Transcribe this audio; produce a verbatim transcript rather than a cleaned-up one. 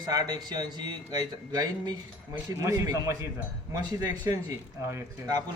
साठ, एकशे ऐंशी गाईचा, गाईन मी म्हशी दोन्ही म्हशीचा. mix. म्हशीचा. म्हशीचं एकशे ऐंशी. हो, एकशे. तर आपण.